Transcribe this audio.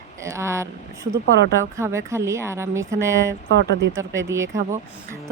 আর শুধু পরোটাও খাবে খালি, আর আমি এখানে পরোটা দিয়ে তরকারি দিয়ে খাবো। তো।